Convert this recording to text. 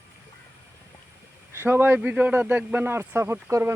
সবাই ভিডিওটা দেখবেন আর সাপোর্ট করবেন।